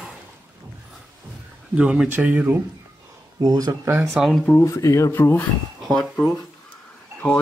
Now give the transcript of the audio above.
जो हमें चाहिए रूम वो हो सकता है sound proof, air proof, hot proof.